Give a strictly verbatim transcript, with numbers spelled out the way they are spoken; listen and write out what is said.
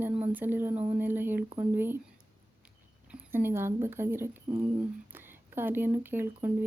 ನನ್ನ ಮನಸ್ಸಲ್ಲಿರೋ ನೋವನ್ನೆಲ್ಲ ಹೇಳ್ಕೊಂಡ್ವಿ. ನನಗೆ ಆಗಬೇಕಾಗಿರೋ ಕಾರ್ಯನೂ ಕೇಳಿಕೊಂಡ್ವಿ.